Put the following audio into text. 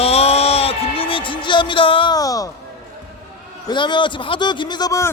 아, 김유민 진지합니다. 왜냐면 지금 하도 김민섭을.